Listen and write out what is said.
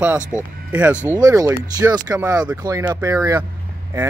Possible. It has literally just come out of the cleanup area, and